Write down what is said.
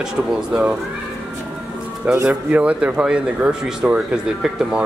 Vegetables though. No, you know what? They're probably in the grocery store because they picked them